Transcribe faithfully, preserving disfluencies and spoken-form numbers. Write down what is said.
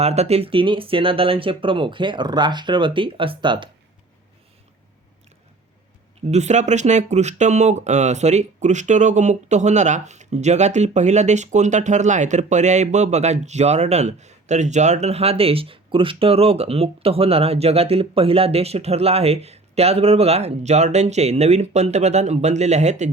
भारतातील तिन्ही सेना दलांचे प्रमुख हे राष्ट्रपती असतात. दुसरा प्रश्न आहे, कुष्ठमोग सॉरी कुष्ठरोगमुक्त होणारा जगातील पहिला देश कोणता ठरला आहे? तर पर्याय ब बघा, जॉर्डन. तर जॉर्डन हा देश कुष्ठरोग मुक्त होणारा जगातील पहिला देश ठरला आहे. त्याचबरोबर बघा, जॉर्डनचे नवीन पंतप्रधान बनलेले आहेत.